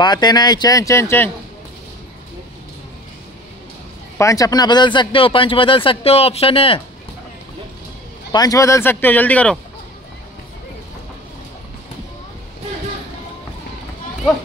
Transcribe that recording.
बातें नहीं, change change change. पंच अपना बदल सकते हो, पंच बदल सकते हो, ऑप्शन है, पंच बदल सकते हो, जल्दी करो।